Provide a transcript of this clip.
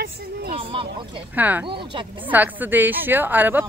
Tamam, okey. Ha. Bu olacak değil mi? Saksı değişiyor. Araba.